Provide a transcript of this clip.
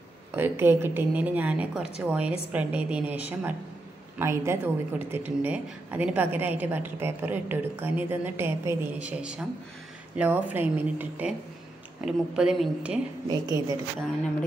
ഒരു കേക്ക് ടിന്നിൽ ഞാൻ കുറച്ച് ഓയിൽ സ്പ്രെഡ് ചെയ്തതിന് ശേഷം മൈദ തൂവി കൊടുത്തിട്ടുണ്ട്. അതിന് പകരമായിട്ട് ബട്ടർ പേപ്പർ ഇട്ട് കൊടുക്കുക. ഇനി ഇതൊന്ന് ടാപ്പ് ചെയ്തതിന് ശേഷം ലോ ഫ്ലെയിമിലിട്ടിട്ട് ഒരു 30 മിനിറ്റ് ബേക്ക് ചെയ്തെടുക്കുക. അങ്ങനെ നമ്മുടെ